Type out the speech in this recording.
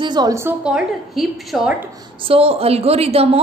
Is also called heap sort. So algorithm.